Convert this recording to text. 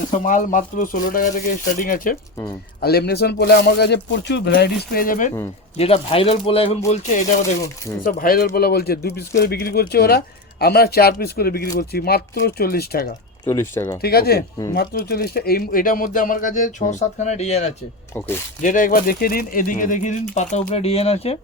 মাল মাত্র 16 টাকা থেকে স্টার্টিং আছে। আর লেমিনেশন পোলা আমার কাছে প্রচুর ভ্যারাইটিস পেয়ে যাবেন। যেটা ভাইরাল পোলা এখন বলছে, এটা দেখুন, সব ভাইরাল পোলা বলছে। 2 পিস করে বিক্রি করছে ওরা, আমরা 4 পিস করে বিক্রি করছি মাত্র 40 টাকা। 40 টাকা। ঠিক আছে, মাত্র 40 টাকা। এটার মধ্যে আমার কাছে 6-7খানা ডিজাইন আছে। যেটা একবার দেখিয়ে দিন, এদিকে দেখিয়ে দিন, পাতা উপরে ডিজাইন আছে।